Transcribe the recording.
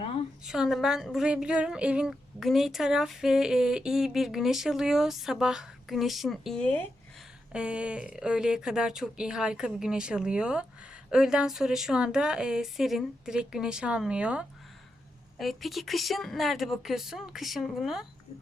Şu anda ben burayı biliyorum. Evin güney taraf ve iyi bir güneş alıyor. Sabah güneşin iyi. Öğleye kadar çok iyi, harika bir güneş alıyor. Öğleden sonra şu anda serin, direkt güneş almıyor. Evet, peki kışın nerede bakıyorsun? Kışın bunu?